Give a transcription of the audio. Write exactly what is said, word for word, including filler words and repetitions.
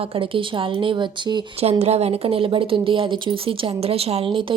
అక్కడికి శాలిని వచ్చి చంద్ర వెనక నిలబడుతుంది. అది చూసి చంద్ర శాలినితో.